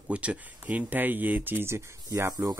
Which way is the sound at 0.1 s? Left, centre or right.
Right.